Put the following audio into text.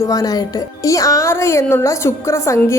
ായിട്ട് ഈ 6 എന്നുള്ള ശുക്രസംഖ്യ.